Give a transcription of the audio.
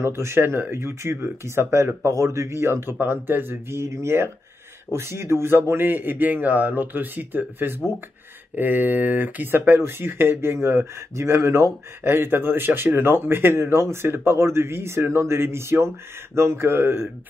Notre chaîne YouTube qui s'appelle Parole de vie, entre parenthèses, Vie et Lumière. Aussi de vous abonner eh bien, à notre site Facebook qui s'appelle aussi eh bien, du même nom. J'étais en train de chercher le nom, mais le nom c'est le Parole de vie, c'est le nom de l'émission. Donc